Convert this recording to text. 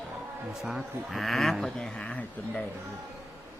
สาธุครับ หาพ่อใหญ่หาให้จนได้เด้อลูก